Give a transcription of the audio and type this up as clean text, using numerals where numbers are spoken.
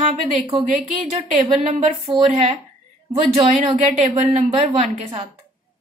यहाँ पे देखोगे कि जो टेबल नंबर 4 है वो ज्वाइन हो गया टेबल नंबर 1 के साथ।